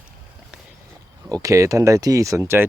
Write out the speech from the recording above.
โอเค ท่านใดที่สนใจ